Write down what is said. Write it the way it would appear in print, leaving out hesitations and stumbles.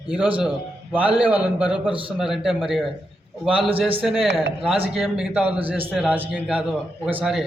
ఈరోజు వాళ్ళే వాళ్ళని బలపరుస్తున్నారంటే మరి వాళ్ళు చేస్తేనే రాజకీయం, మిగతా వాళ్ళు చేస్తే రాజకీయం కాదు. ఒకసారి.